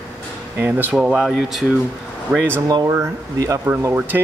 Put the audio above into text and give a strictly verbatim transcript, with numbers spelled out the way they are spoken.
And this will allow you to raise and lower the upper and lower table.